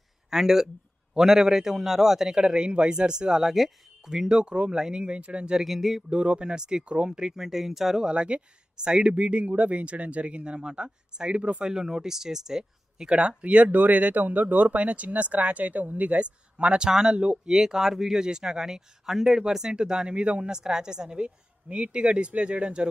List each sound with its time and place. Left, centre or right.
0.3 s speech: centre
3.5 s speech: centre
4.1 s speech: centre
4.7 s speech: centre
5.0 s a woman's voice: right
5.6 s a sound: centre
6.0 s a woman's voice: right; by 8.1 s centre
8.1 s a woman's voice: right
11.6 s speech: centre
13.1 s a woman's voice: right
17.5 s speech: centre; by 20.5 s right
20.5 s a woman's voice: centre